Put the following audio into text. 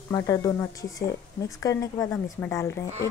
मटर दोनों अच्छे से मिक्स करने के बाद हम इसमें डाल रहे हैं 1।